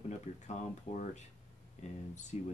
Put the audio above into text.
Open up your COM port and see what